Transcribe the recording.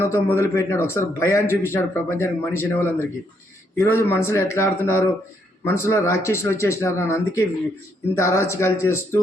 మొదలుపెట్టినాడు. ఒకసారి భయాన్ని చూపించినాడు ప్రపంచానికి, మనిషి అనే వాళ్ళందరికీ. ఈరోజు మనుషులు ఎట్లా ఆడుతున్నారు, మనుషులు రాక్షసులు వచ్చేసినారు నన్ను, అందుకే ఇంత అరాచకాలు చేస్తూ.